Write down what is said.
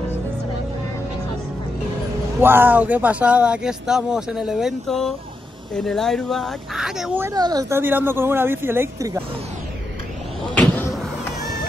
¡Wow! ¡Qué pasada! Aquí estamos en el evento, en el airbag. ¡Ah, qué bueno! Lo está tirando con una bici eléctrica.